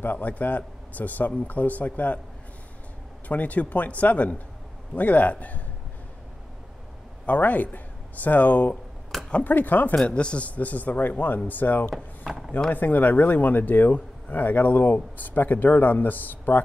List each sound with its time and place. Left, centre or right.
0.0 s a man's voice: left
3.3 s a man's voice: left
7.2 s a man's voice: left
9.9 s a man's voice: left
12.4 s speech: centre
12.7 s a man's voice: left